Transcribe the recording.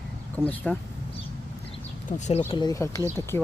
Cómo está. Entonces lo que le dije al cliente que iba.